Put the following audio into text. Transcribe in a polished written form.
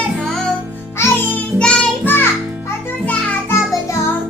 น้องให้ใจว่าเขาดูแลตาบดอง